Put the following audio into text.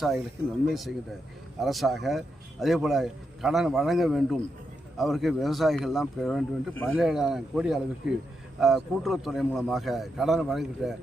விவசாயிகளுக்கு நன்மை செய்கின்ற அரசாக, அதே போல் கடன் வழங்க வேண்டும், அவருக்கு விவசாயிகள்லாம் பெற வேண்டும் என்று 17,000 கோடி அளவிற்கு கூட்டுறவுத்துறை மூலமாக கடன் வழங்குகின்ற.